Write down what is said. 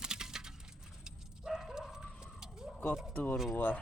কত বড় বোয়াল।